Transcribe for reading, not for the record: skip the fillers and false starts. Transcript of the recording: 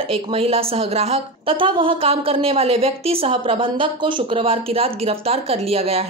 एक महिला सहग्राहक तथा वह काम करने वाले व्यक्ति सह प्रबंधक को शुक्रवार की रात गिरफ्तार कर लिया गया है।